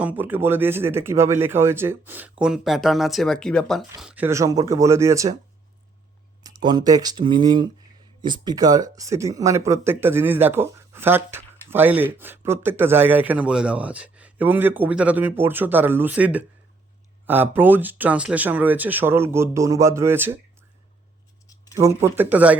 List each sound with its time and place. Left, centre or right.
0.0 s speech: centre
6.4 s speech: centre
21.4 s a sound: centre
21.8 s speech: centre